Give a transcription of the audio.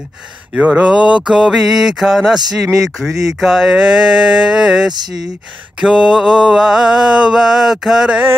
喜び悲しみ繰り返し、今日は別れ。